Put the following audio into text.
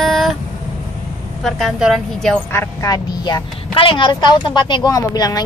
Perkantoran Hijau Arkadia. Kalian harus tahu tempatnya, gue nggak mau bilang lagi.